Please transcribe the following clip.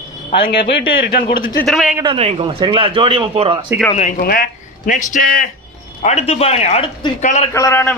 அதுங்க போயிட்டு ரிட்டர்ன் கொடுத்துட்டு திரும்ப என்கிட்ட வந்து வாங்கிக்கோங்க, சரிங்களா? ஜோடி 30 ரூபா, சீக்கிரம் வந்து வாங்கிக்கோங்க. நெக்ஸ்ட்டு அடுத்து பாருங்க, அடுத்து கலர் கலரான.